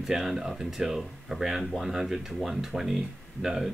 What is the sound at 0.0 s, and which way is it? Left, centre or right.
Speech, centre.